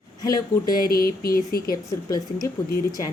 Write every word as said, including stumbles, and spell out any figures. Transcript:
Hello കൂട്ടുകാരെ, P S C capsule പ്ലസിന്റെ പുതിയൊരു channel.